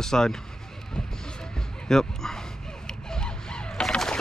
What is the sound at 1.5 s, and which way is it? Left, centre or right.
Dog, centre.